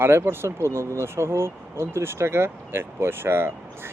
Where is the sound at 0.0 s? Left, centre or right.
Right.